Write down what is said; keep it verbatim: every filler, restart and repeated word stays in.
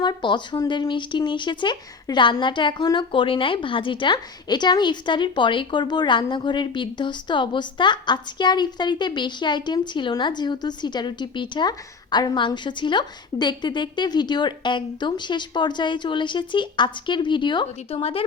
আমার পছন্দের মিষ্টি নিয়ে এসেছে। রান্নাটা এখনও করে নাই, ভাজিটা এটা আমি ইফতারির পরেই করব। রান্নাঘরের বিধ্বস্ত অবস্থা। আজকে আর ইফতারিতে বেশি আইটেম ছিল না, যেহেতু ছিটারুটি, পিঠা আর মাংস ছিল। দেখতে দেখতে ভিডিওর একদম শেষ পর্যায়ে চলে এসেছি। আজকের ভিডিও যদি তোমাদের